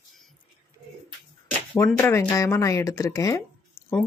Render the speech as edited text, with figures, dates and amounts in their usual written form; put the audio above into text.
1.5 வெங்காயமாக நான் எடுத்திருக்கேன்.